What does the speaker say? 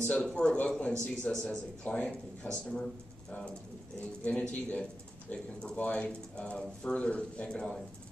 So the Port of Oakland sees us as a client, a customer, an entity that can provide further economic